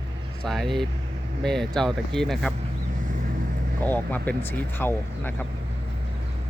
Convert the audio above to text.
สายแม่เจ้าตะกี้นะครับ ก็ออกมาเป็นสีเทานะครับ